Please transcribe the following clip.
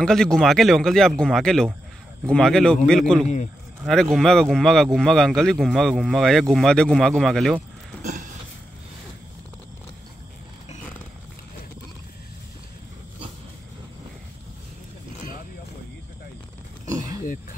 Uncle जी घुमा के लो, uncle जी आप घुमा के लो, घुमा के लो बिल्कुल। अरे घुमागा घुमागा घुमागा अंकल जी, घुमागा घुमागा, ये घुमा दे, घुमा घुमा के लो। एक।